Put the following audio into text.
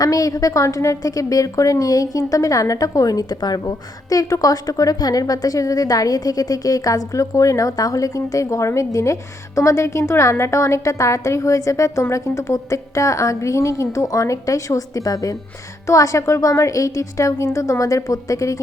আমি এইভাবে কন্টেনার থেকে বের করে নিয়েই কিন্তু আমি রান্নাটা করে নিতে পারবো। তো একটু কষ্ট করে ফ্যানের বাতাসে যদি দাঁড়িয়ে থেকে থেকে এই কাজগুলো করে নাও, তাহলে কিন্তু এই গরমের দিনে তোমাদের কিন্তু রান্নাটা অনেকটা তাড়াতাড়ি হয়ে যাবে, আর তোমরা কিন্তু প্রত্যেকটা গৃহিণী কিন্তু অনেকটাই স্বস্তি পাবে। তো আশা করব আমার এই টিপসটাও কিন্তু তোমাদের প্রত্যেকেরই।